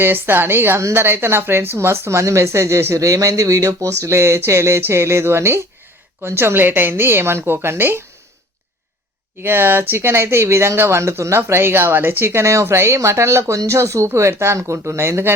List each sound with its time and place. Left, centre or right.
0.0 s speech: right
9.4 s speech: right